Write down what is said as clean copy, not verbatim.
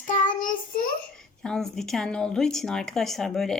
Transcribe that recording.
Tanesi. Yalnız dikenli olduğu için arkadaşlar böyle.